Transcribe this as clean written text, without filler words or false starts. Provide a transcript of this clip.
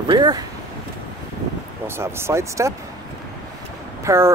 Rear. We also have a side step. Power